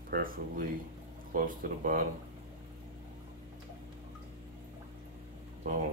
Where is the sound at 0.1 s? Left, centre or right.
Right.